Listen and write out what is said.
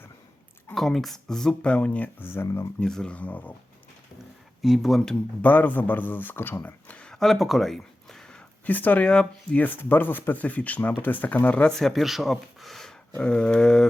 Komiks zupełnie ze mną nie zrezonował. I byłem tym bardzo, bardzo zaskoczony. Ale po kolei. Historia jest bardzo specyficzna, bo to jest taka narracja.